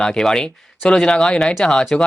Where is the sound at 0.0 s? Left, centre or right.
Centre.